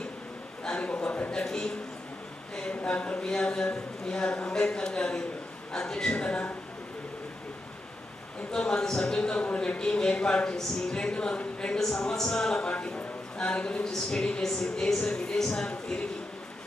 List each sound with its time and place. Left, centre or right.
0.7 s a man's voice: left
1.3 s a man's voice: centre
8.5 s a man's voice: centre